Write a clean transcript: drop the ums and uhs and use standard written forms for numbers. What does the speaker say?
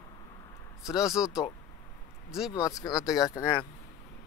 それはそうと、ずいぶん暑くなってきましたね。